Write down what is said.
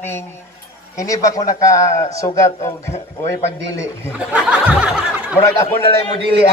Ini ba ko nakasugat og uy pagdili. Murag ako na lang mo dili.